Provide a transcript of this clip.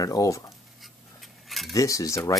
It over. This is the right.